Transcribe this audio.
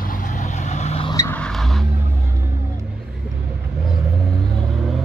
(no speech)